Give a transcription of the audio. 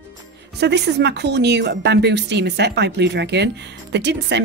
So this is my cool new bamboo steamer set by BlueDragon. They didn't send